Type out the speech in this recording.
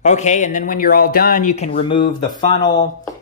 Okay, and then when you're all done, you can remove the funnel.